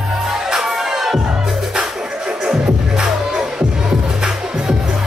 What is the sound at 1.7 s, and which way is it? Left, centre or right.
Music, right.